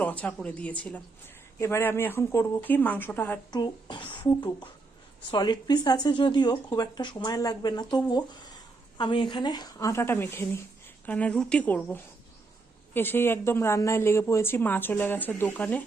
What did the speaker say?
রচা করে দিয়েছিলাম। এবারে আমি এখন করব কি, মাংসটা একটু ফুটুক, সলিড পিস আছে যদিও খুব একটা সময় লাগবে না, তবুও আমি এখানে আটাটা মেখে নিই, কারণ রুটি করব। এসেই একদম রান্নায় লেগে পড়েছি। মা চলে গেছে দোকানে।